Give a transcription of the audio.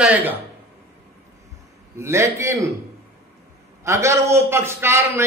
जाएगा। लेकिन अगर वो पक्षकार नहीं।